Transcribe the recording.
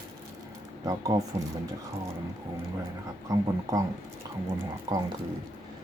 แล้วก็ฝุ่นมันจะเข้าลำโพงด้วยนะครับ ข้างบนกล้องข้างบนหัวกล้องคือ